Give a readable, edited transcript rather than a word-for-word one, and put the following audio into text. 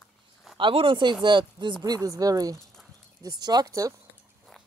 I wouldn't say that this breed is very destructive.